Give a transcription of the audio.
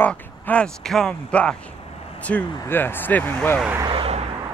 Rock has come back to the Slimming World.